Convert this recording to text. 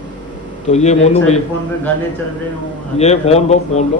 तो ये मोनू भाई फोन में गाने चल रहे हो, ये फोन लो, फोन लो।